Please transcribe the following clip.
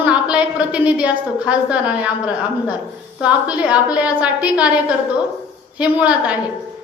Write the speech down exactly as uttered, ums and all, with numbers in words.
आपला एक प्रतिनिधी असतो खासदार आणि आमदार, तो आपले आपल्यासाठी कार्य करतो हे मुळात आहे.